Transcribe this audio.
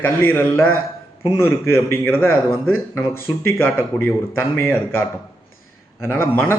கல்லீரலில் புண்ணு இருக்குது அப்படிங்கிறத அது வந்து நமக்கு சுட்டி காட்டக்கூடிய ஒரு தன்மையை அது காட்டும். அதனால் மன